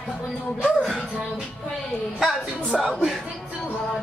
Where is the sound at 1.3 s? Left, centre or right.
Centre.